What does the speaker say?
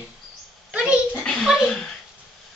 Buddy, buddy.